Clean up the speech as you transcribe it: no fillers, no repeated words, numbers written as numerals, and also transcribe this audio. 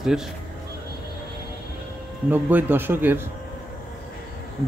90 দশকের।